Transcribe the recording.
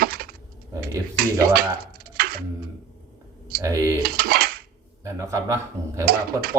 เอฟซีก็ว่า ไอ้นั่นเนาะครับเนาะ ให้ว่าเพิ่นป